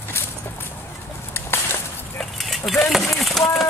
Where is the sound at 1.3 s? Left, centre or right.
Left.